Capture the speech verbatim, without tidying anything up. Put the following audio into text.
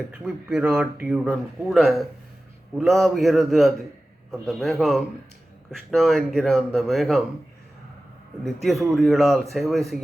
லக்ஷ்மி பிராட்டியுடன் கூட உலாவுகிறது அது. அந்த மேகம், கிருஷ்ணா என்கிற அந்த மேகம் நித்தியசூரிகளால் சேவை செய்ய.